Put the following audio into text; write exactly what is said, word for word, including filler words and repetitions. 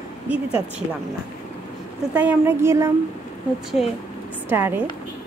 দিতে চাচ্ছিলাম না। তো তাই আমরা গেলাম হচ্ছে স্টারে।